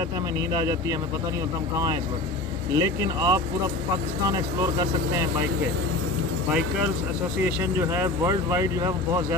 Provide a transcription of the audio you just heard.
हैं, हमें नींद आ जाती है, हमें पता नहीं होता हम कहाँ हैं इस वक्त। लेकिन आप पूरा पाकिस्तान एक्सप्लोर कर सकते हैं बाइक पे। बाइकर्स एसोसिएशन जो है वर्ल्ड वाइड जो है वो बहुत ज़्यादा।